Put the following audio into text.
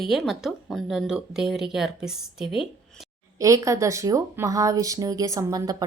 ಮತ್ತು ಒಂದೊಂದು ದೇವರಿಗೆ ಅರ್ಪಿಸ್ತೀವಿ. ಏಕಾದಶಿಯು ಮಹಾವಿಷ್ಣುವಿಗೆ ಸಂಬಂಧಪಟ್ಟ.